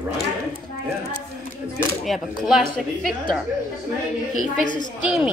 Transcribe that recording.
We have a classic Victor. He fixes steamy.